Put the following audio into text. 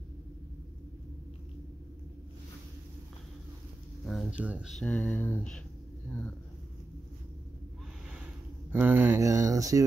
And to the exchange. Yeah. Alright guys, let's see.